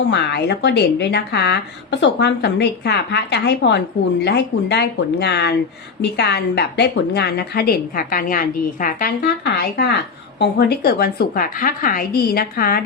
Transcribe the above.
หมายแล้วก็เด่นด้วยนะคะ ประสบความสำเร็จค่ะ พระจะให้พรคุณและให้คุณได้ผลงาน มีการแบบได้ผลงานนะคะ เด่นค่ะ การงานดีค่ะ การค้าขายค่ะ ของคนที่เกิดวันศุกร์ค่ะ ค้าขายดีนะคะ